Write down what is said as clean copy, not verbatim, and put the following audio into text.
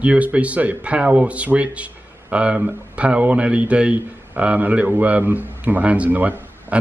USB-C, a power switch, power on LED, a little, my hand's in the way, and